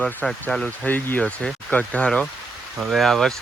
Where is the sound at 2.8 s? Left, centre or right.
Centre.